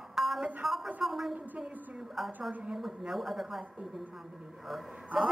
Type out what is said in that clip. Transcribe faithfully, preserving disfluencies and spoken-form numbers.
Uh, Miz Hoffer's homeroom continues to uh, charge ahead with no other class even trying to beat her. So.